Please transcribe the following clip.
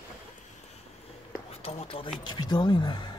Avtomatlarda ikki pedal yine.